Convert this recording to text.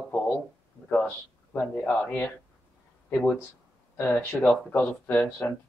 Pole, because when they are here, they would shoot off because of the